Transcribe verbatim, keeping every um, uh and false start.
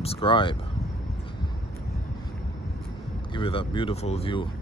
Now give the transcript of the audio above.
Subscribe. Give you that beautiful view.